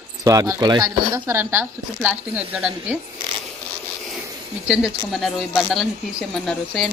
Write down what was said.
So వాటిని కుళాయి 10 మంది వస్తారంట చుట్టూ ప్లాస్టింగ్ అయిపోవడానికి. మిచ్చం తెచ్చుకోమన్నారు, ఈ బండలన్నీ తీసేయమన్నారు. సో.